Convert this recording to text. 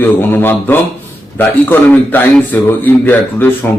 গণমাধ্যম the economic Times এবং India today.